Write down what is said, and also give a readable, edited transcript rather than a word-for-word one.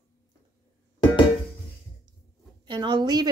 And I'll leave